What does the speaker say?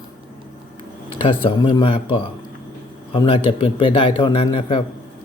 ถ้า2ไม่มาก็ ความน่าจะเป็นไปได้เท่านั้นนะครับ